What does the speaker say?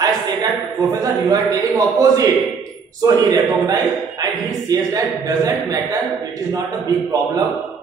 I said that, Professor, you are telling opposite. So he recognized and he says that doesn't matter, it is not a big problem.